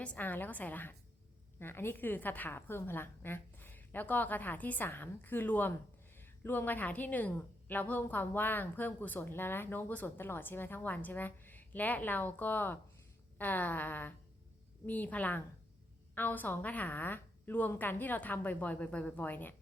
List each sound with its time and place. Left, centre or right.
0.0 s a woman's voice: left